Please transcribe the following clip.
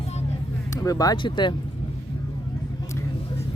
Ви бачите?